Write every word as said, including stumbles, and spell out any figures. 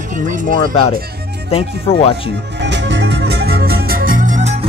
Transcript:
You can read more about it. Thank you for watching.